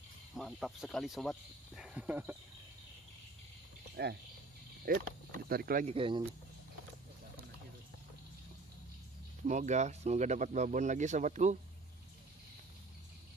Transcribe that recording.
Mantap sekali sobat. Ditarik lagi kayaknya nih. Semoga dapat babon lagi sobatku.